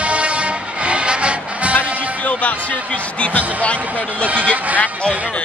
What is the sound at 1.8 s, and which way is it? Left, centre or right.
Music, left.